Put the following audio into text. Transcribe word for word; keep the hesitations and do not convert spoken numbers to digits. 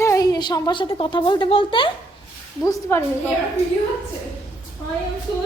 ওই শম্পার সাথে কথা বলতে বলতে বুঝতে পারিনি। ভিডিও হচ্ছে।